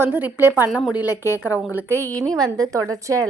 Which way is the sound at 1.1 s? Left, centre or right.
Left.